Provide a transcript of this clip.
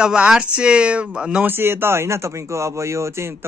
अब 800 900 त होइन तपाईँको। अब यो चाहिँ।